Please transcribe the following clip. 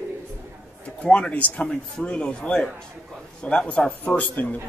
The quantities coming through those layers. So that was our first thing that we